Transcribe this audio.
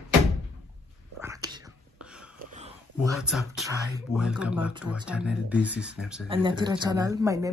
Harakisha. What's up, tribe? Welcome back to our channel. This is Nepsa Nyatira channel. My name